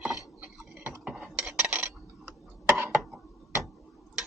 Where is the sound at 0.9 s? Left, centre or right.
Centre.